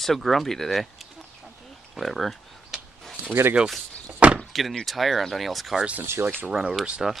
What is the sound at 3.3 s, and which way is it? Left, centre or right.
Speech, right.